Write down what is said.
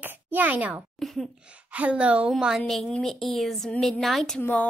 Yeah, I know. Hello, my name is Midnight.